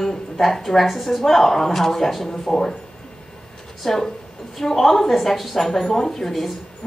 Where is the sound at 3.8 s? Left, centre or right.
Centre.